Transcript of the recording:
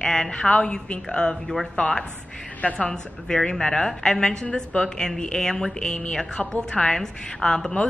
And how you think of your thoughts. That sounds very meta. I've mentioned this book in the AM with Amy a couple times, but